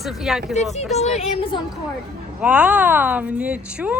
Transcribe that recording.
Як його $50 Amazon card. Вау, нічого.